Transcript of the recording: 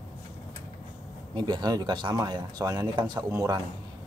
Ini biasanya juga sama ya, soalnya ini kan seumuran.